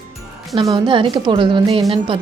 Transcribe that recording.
நம்ம வந்து அரைக்க போடுறது வந்து என்னென்னு.